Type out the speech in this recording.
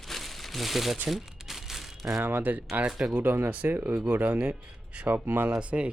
দেখতে পাচ্ছেন আমাদের আর একটা গোডাউন আছে, ওই গোডাউনে সব মাল আছে।